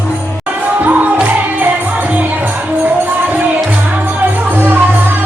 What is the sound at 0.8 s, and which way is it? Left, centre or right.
Music, right.